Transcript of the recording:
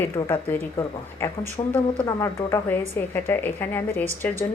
ডোটা তৈরি করব। এখন সুন্দর মতন আমার ডোটা হয়েছে। এখানে আমি রেস্টের জন্য।